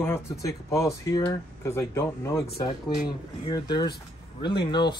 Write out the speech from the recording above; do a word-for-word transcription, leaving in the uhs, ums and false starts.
I have to take a pause here because I don't know exactly here. There's really no